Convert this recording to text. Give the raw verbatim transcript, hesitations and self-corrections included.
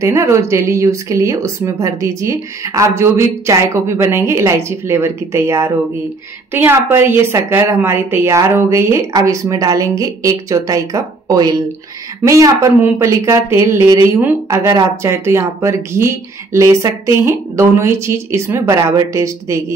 हैं ना रोज daily use के लिए, उसमें भर दीजिए। आप जो भी चाय कॉफी बनाएंगे इलायची फ्लेवर की तैयार होगी। तो यहाँ पर ये शक्कर हमारी तैयार हो गई है। अब इसमें डालेंगे एक चौथाई कप ऑयल। मैं यहाँ पर मूंगफली का तेल ले रही हूँ, अगर आप चाहें तो यहाँ पर घी ले सकते हैं। दोनों ही चीज इसमें बराबर टेस्ट देगी।